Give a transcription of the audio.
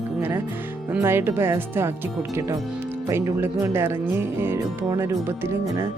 ഇങ്ങനെ നന്നായിട്ട് പേസ്റ്റ് ആക്കി കൊടുക്കട്ടോ. അപ്പോൾ അതിന്റെ ഉള്ളിലേക്ക് കൊണ്ട് ഇറങ്ങി പോണ രൂപത്തിൽ ഇങ്ങനെ.